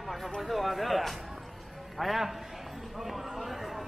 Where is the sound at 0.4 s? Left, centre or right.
Centre.